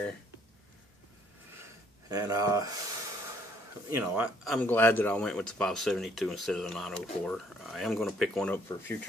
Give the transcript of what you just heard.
And you know, I'm glad that I went with the 572 instead of the 904. I am going to pick one up for future.